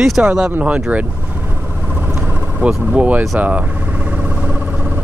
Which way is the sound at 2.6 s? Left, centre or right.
Centre.